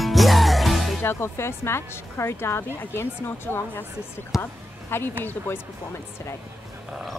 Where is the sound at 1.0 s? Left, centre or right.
Left.